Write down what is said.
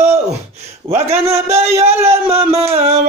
Wakana be yole mama.